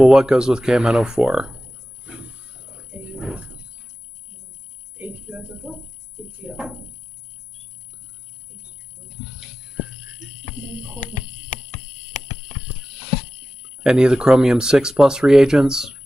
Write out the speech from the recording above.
Well, what goes with KMnO4? H2SO4? HCl. Any of the chromium 6 plus reagents?